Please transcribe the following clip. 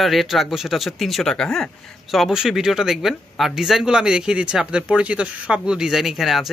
Rate রাখবো সেটা হচ্ছে 300 টাকা। হ্যাঁ, সো অবশ্যই ভিডিওটা দেখবেন। আর ডিজাইনগুলো আমি দেখিয়ে দিচ্ছি, আপনাদের পরিচিত সবগুলো ডিজাইন এখানে আছে।